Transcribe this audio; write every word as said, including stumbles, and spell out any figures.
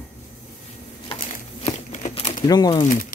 이런 거는.